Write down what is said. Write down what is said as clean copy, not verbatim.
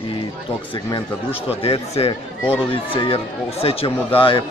I tog segmenta društva, dece, porodice, jer osećamo da je